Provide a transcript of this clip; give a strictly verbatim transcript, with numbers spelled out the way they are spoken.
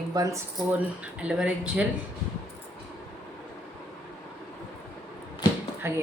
One spoon aloe vera gel. ಹಾಗೆ.